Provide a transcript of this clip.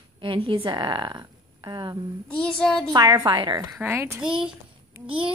And he's a These are the firefighter, right? These.